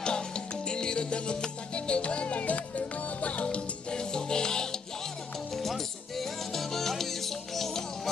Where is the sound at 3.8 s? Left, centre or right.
Left.